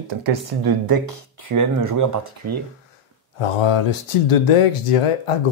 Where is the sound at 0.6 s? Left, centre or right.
Right.